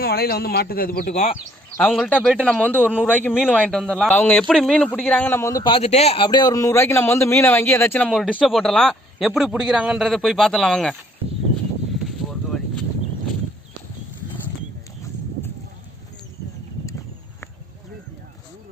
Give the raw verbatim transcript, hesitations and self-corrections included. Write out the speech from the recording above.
வலையில வந்து மாட்டுது அது போட்டுக்கோ. அவங்கள்ட்ட போயிட்டு நம்ம வந்து ஒரு நூறுரூவாய்க்கு மீன் வாங்கிட்டு வந்துடலாம். அவங்க எப்படி மீன் பிடிக்கிறாங்க நம்ம வந்து பார்த்துட்டு அப்படியே ஒரு நூறுரூவாய்க்கு நம்ம வந்து மீனை வாங்கி ஏதாச்சும் நம்ம ஒரு டிஷ்ஷை போட்டுடலாம். எப்படி பிடிக்கிறாங்கன்றதை போய் பார்த்துடலாம் வாங்க.